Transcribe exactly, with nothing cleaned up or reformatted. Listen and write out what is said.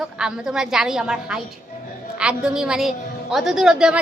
আমরা তোমরা জানোই আমার হাইট একদমই মানে অত দূর অব্দি আমার।